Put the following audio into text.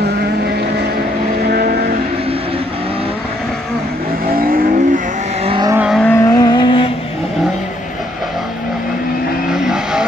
(no speech)